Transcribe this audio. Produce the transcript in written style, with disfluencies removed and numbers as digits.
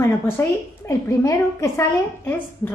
Bueno, pues hoy el primero que sale es